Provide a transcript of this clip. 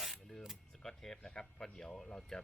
อย่าลืมสกอตเทปนะครับเพราะเดี๋ยวเราจะ